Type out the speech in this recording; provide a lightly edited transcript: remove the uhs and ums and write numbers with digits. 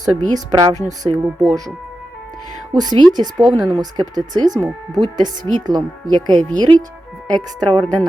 Собі справжню силу Божу. У світі, сповненому скептицизму, будьте світлом, яке вірить в екстраординарне.